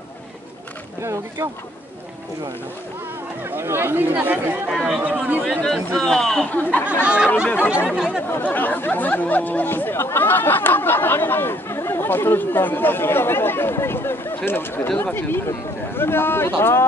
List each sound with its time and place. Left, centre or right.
1.0 s speech: right
3.4 s speech: right
4.6 s speech: centre
5.0 s speech: centre
5.6 s a man's voice: centre
6.5 s speech: left
6.9 s speech: centre
8.3 s speech: left